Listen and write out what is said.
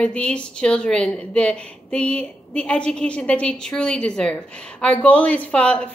These children the education that they truly deserve. Our goal is